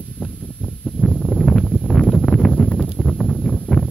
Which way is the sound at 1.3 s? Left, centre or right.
Centre.